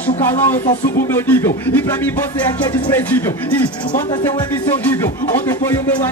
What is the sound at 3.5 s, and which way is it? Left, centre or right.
Speech, centre.